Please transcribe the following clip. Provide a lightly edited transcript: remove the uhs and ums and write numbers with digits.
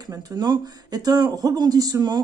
Maintenant, est un rebondissement.